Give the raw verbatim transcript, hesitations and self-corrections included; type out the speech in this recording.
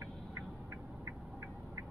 (no speech)